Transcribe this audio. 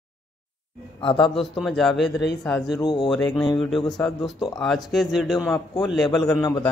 आदाब दोस्तों, मैं जावेद रईस हाजिर हूँ और एक नई वीडियो के साथ। दोस्तों आज के इस वीडियो में आपको लेबल करना बताने।